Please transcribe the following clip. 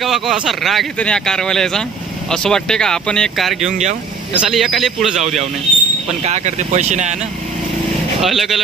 कवा कवा असा राग येतो ना या कारवाल्याचा, असं वाटते का आपण एक कार घेऊन घ्याव, साले एकाले पुढे जाऊ द्याव नाही, पण काय करते, पैसे नाही आहे ना. अलग अलग.